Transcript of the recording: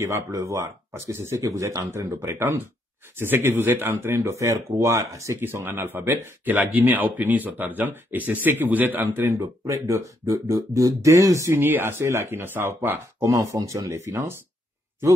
Qu'il va pleuvoir, parce que c'est ce que vous êtes en train de prétendre. C'est ce que vous êtes en train de faire croire à ceux qui sont analphabètes, que la Guinée a obtenu cet argent, et c'est ce que vous êtes en train d'insinuer à ceux-là qui ne savent pas comment fonctionnent les finances. Je vais